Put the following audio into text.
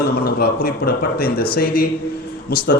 அவர்களால் குறிப்பிடப்பட்ட இந்த செய்தி முஸ்தத்.